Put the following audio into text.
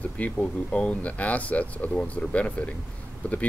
The people who own the assets are the ones that are benefiting, but the people